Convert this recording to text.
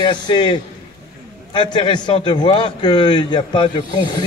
C'est assez intéressant de voir qu'il n'y a pas de conflit.